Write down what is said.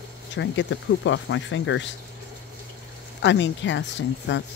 Try and get the poop off my fingers. I mean castings, that's